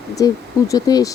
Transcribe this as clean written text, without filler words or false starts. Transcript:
যে পুজোতে এসে।